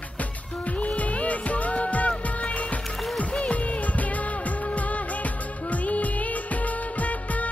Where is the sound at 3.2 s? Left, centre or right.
Left.